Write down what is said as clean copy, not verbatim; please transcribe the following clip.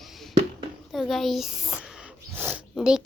তো গাইস।